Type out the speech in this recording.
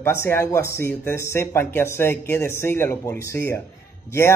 Pase algo así, ustedes sepan qué hacer, qué decirle a los policías. Ya.